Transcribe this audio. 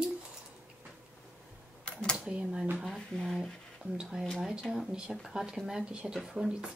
Und drehe mein Rad mal um 3 weiter. Und ich habe gerade gemerkt, ich hätte vorhin die